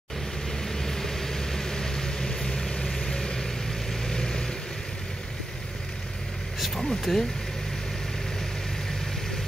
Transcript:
Spannend, hè?